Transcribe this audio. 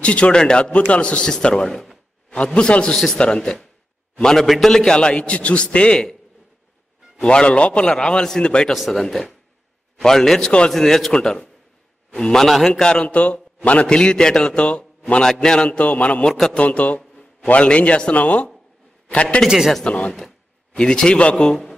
ఇచ్చి చూడండి, అద్భుతాలు సృష్టిస్తారు వాళ్ళు, అద్భుతాలు సృష్టిస్తారు అంతే. మన బిడ్డలకి అలా ఇచ్చి చూస్తే వాళ్ళ లోపల రావాల్సింది బయట వస్తుంది అంతే. వాళ్ళు నేర్చుకోవాల్సింది నేర్చుకుంటారు. మన అహంకారంతో, మన తెలివితేటలతో, మన అజ్ఞానంతో, మన మూర్ఖత్వంతో వాళ్ళని ఏం చేస్తున్నామో కట్టడి చేసేస్తున్నాం అంతే. ఇది చేయబాకు.